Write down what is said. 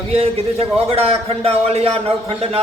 કવિએ કીધું છે કે ઓગળા અખંડા ઓલિયા નવખંડ.